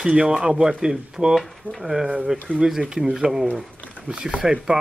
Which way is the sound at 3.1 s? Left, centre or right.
Centre.